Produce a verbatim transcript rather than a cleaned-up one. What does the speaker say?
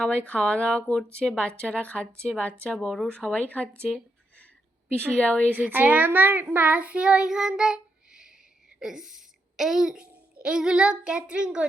সবাই খাওয়া দাওয়া করছে, বাচ্চারা খাচ্ছে, বাচ্চা বড় সবাই খাচ্ছে, পিসিরাও এসেছে। আর আমার মাসি ওইখানটায় এই এইগুলো ক্যাটারিং।